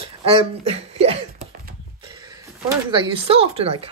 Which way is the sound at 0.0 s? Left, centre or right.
Right.